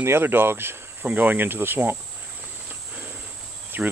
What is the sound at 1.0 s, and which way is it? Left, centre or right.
Cricket, right.